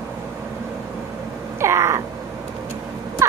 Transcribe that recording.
Ah.